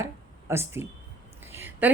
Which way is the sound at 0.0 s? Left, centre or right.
Centre.